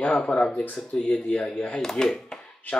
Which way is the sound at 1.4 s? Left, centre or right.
Centre.